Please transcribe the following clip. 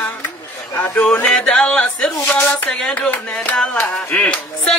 A don ne da la, Sedu b'a la, sɛgɛn don ne da la.